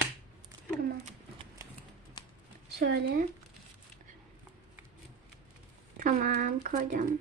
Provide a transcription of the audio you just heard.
Tamam. Şöyle. Tamam, koydum.